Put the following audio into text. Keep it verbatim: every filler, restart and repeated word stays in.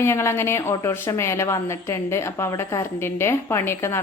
ഞങ്ങളങ്ങനെ ഓട്ടോറിക്ഷ മേലെ വന്നിട്ടുണ്ട്. അപ്പോൾ അവിടെ കറണ്ടിന്റെ പണിയൊക്കെ.